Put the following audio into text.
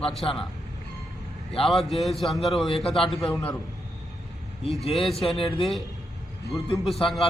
పక్షాన యావత్ జేఏసీ అందరూ ఏకతాటిపై ఉన్నారు. ఈ జేఏసీ అనేది గుర్తింపు సంఘాలు.